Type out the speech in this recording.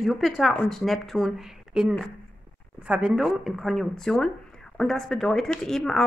Jupiter und Neptun in Verbindung, in Konjunktion. Und das bedeutet eben auch,